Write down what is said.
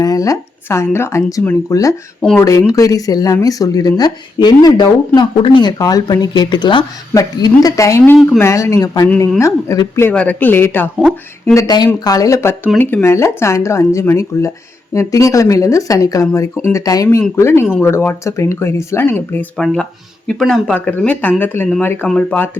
மேலே சாயந்தரம் 5 மணிக்குள்ளே உங்களோட என்கொயரிஸ் எல்லாமே சொல்லிடுங்க. என்ன டவுட்னா கூட நீங்கள் கால் பண்ணி கேட்டுக்கலாம். பட் இந்த டைமிங்க்கு மேலே நீங்கள் பண்ணீங்கன்னா ரிப்ளை வரக்கு லேட் ஆகும். இந்த டைம் காலையில் 10 மணிக்கு மேலே சாயந்தரம் 5 மணிக்குள்ளே, திங்கக்கிழமையிலேருந்து சனிக்கிழமை வரைக்கும் இந்த டைமிங்குள்ளே நீங்கள் உங்களோட வாட்ஸ்அப் என்கொயரிஸ்லாம் நீங்கள் ப்ளேஸ் பண்ணலாம். இப்போ நம்ம பார்க்குறதுமே தங்கத்தில் இந்த மாதிரி கம்மல் பார்த்து.